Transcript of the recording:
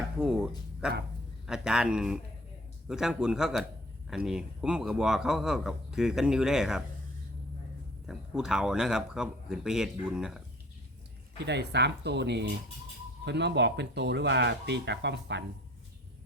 ผู้กับ ครับ อาจารย์ อยู่ทางคุณเขาก็อันนี้ ผมก็บอกเขาเขาก็ถือกันอยู่เลยครับ ทางผู้เฒ่านะครับ เขาขึ้นไปเฮ็ดบุญนะครับ ที่ได้สามตัวนี่ เพิ่นมาบอกเป็นโตหรือว่าตีจากความฝัน